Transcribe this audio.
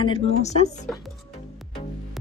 Hermosas.